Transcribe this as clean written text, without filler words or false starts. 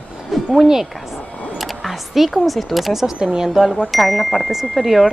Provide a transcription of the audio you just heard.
Muñecas, así como si estuviesen sosteniendo algo acá en la parte superior.